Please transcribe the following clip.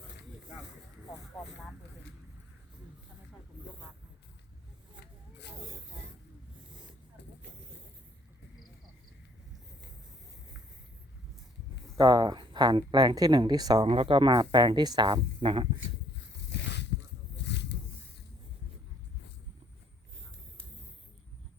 ของปลอม1,000,000% ถ้าไม่ใช่ผมยกร้านให้ ก็ผ่านแปลงที่หนึ่งที่สองแล้วก็มาแปลงที่สามนะฮะ